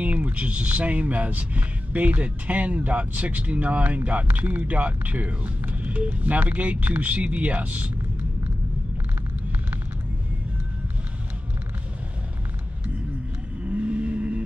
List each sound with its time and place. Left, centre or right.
0.0 s speech: right
13.7 s vehicle: right